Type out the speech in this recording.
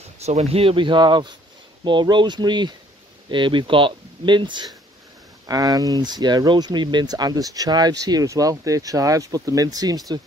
So in here we have more rosemary, we've got mint, and yeah, rosemary, mint, and there's chives here as well. They're chives, but the mint seems to